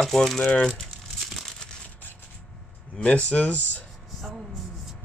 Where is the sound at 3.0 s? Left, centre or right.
Left.